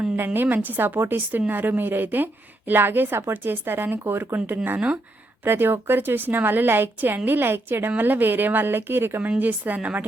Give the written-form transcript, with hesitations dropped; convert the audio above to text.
ఉండండి. మంచి సపోర్ట్ ఇస్తున్నారు మీరైతే, ఇలాగే సపోర్ట్ చేస్తారని కోరుకుంటున్నాను. ప్రతి ఒక్కరు చూసిన వాళ్ళు లైక్ చేయండి. లైక్ చేయడం వల్ల వేరే వాళ్ళకి రికమెండ్ చేస్తుంది అన్నమాట.